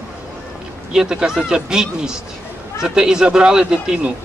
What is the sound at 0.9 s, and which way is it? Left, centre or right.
A man's voice, centre.